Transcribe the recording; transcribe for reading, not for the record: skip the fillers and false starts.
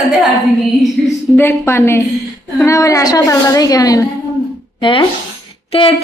দেখার জিনিস। দেখ পানে কোনাবাড়ি হাসপাতালটা দেখে আমি। হ্যাঁ, তে।